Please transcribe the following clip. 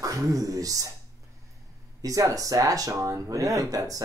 Cruz. He's got a sash on. What do you think that